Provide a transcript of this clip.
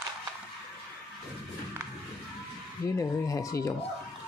Dưới này hạn sử dụng.